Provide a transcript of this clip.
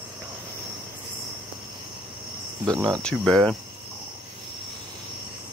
But not too bad.